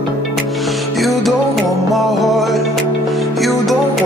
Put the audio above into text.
You don't want my heart. You don't.